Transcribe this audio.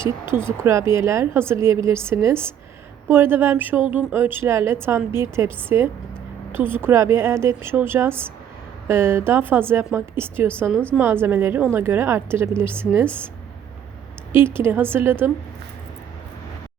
Tuzlu kurabiyeler hazırlayabilirsiniz. Bu arada vermiş olduğum ölçülerle tam bir tepsi tuzlu kurabiye elde etmiş olacağız. Daha fazla yapmak istiyorsanız malzemeleri ona göre arttırabilirsiniz. İlkini hazırladım.